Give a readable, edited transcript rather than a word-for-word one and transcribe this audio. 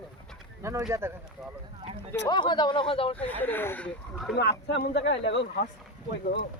না না, ওই যাতে। ওখানে যাবো না, ওখানে যাবো না। তুমি আচ্ছা এমন জায়গায় লাগো ঘাস কই গো।